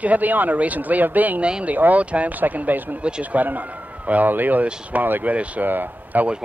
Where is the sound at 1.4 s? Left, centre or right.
Right.